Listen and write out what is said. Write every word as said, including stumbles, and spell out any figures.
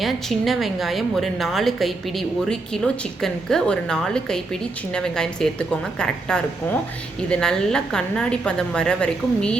சின்ன வெங்காயம் ஒரு நாலு கைப்பிடி, ஒரு கிலோ சிக்கனுக்கு ஒரு நாலு கைப்பிடி சின்ன வெங்காயம் சேர்த்துக்கோங்க, கரெக்டாக இருக்கும். இது நல்லா கண்ணாடி பதம் வர வரைக்கும் மீ.